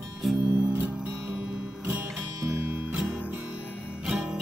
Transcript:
(no speech)